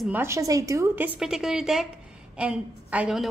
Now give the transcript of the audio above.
Much as I do this particular deck, and I don't know.